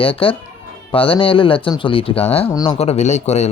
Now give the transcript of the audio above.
Acre 17 லட்சம் சொல்லிட்டு இருக்காங்க. இன்னும் கூட விலை குறையலாம்.